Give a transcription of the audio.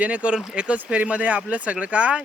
जेणेकरून एकच फेरीमध्ये आपलं सगळं काय.